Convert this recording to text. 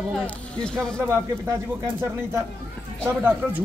हो गए। इसका मतलब आपके पिताजी को कैंसर नहीं था। सब डॉक्टर।